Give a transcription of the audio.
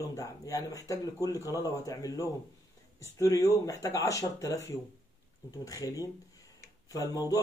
لهم دعم. يعني محتاج لكل قناة لو هتعمل لهم story يوم محتاج 10,000 يوم، انتوا متخيلين؟ فالموضوع.